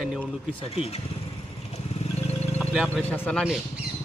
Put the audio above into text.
निवडणुकीसाठी आपल्या प्रशासनाने.